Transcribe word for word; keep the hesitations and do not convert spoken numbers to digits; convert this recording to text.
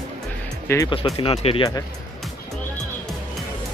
यही पशुपतिनाथ एरिया है।